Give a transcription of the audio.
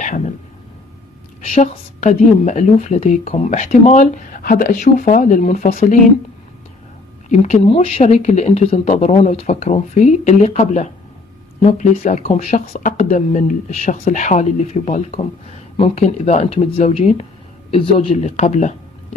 الحمل. شخص قديم مألوف لديكم، احتمال هذا أشوفه للمنفصلين، يمكن مو الشريك اللي أنتم تنتظرونه وتفكرون فيه، اللي قبله. No place like home، شخص أقدم من الشخص الحالي اللي في بالكم. ممكن إذا أنتم متزوجين الزوج اللي قبله.